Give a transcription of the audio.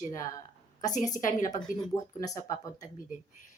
Kasi nga si Camila, pag binubuhat ko na sa papuntang bidet,